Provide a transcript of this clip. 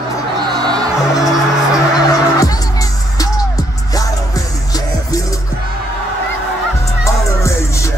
I don't really care if you.